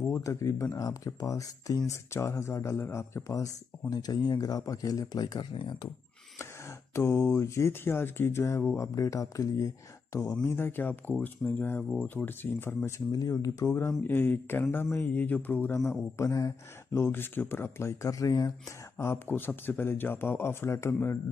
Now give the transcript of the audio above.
वो तकरीबन आपके पास 3 से 4 हज़ार डॉलर आपके पास होने चाहिए अगर आप अकेले अप्लाई कर रहे हैं तो। ये थी आज की जो है वो अपडेट आपके लिए। तो उम्मीद है कि आपको इसमें जो है वो थोड़ी सी इन्फॉर्मेशन मिली होगी। प्रोग्राम कनाडा में ये जो प्रोग्राम है ओपन है, लोग इसके ऊपर अप्लाई कर रहे हैं। आपको सबसे पहले जो आप ऑफर लेटर।